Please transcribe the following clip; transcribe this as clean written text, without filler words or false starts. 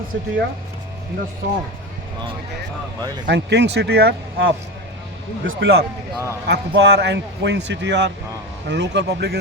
City here in the song. And king city here up. This pillar. Akbar and Queen city here. And local public.